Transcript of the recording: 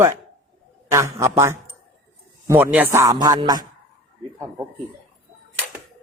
นะเอาไป หมดเนี่ย3,000มา วิทำพบจิต